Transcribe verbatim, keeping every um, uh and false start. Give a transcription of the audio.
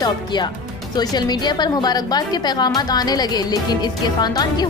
Top किया। Social media पर मुबारकबाद के पैगामात आने लगे, लेकिन इसके खानदान की।